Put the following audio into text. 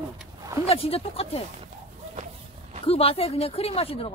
그러니까 진짜 똑같아. 그 맛에 그냥 크림 맛이 들어가.